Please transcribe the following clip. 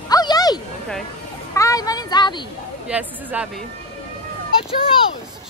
Oh, yay! Okay. Hi, my name's Abby. Yes, this is Abby. Churros!